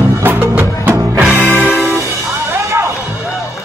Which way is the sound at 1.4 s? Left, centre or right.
Left.